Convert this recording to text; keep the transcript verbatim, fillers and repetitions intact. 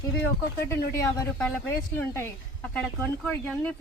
ఇవి ఒక్కొక్కటి నూట యాభై రూపాయల పేస్ట్లు ఉంటాయి. అక్కడ కొనుక్కో ఇవన్నీ.